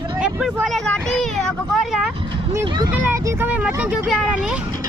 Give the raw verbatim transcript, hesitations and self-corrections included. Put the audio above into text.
ఎప్పుడు పోలే కాబట్టి ఒక కోరిక, మీ గుట్టలో తీసుకుపోయి మొత్తం చూపించాలని.